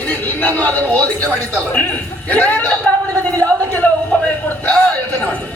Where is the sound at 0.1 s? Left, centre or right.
Left.